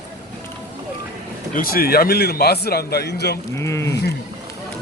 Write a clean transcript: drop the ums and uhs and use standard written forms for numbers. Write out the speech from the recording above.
역시 야밀리는 맛을 안다. 인정.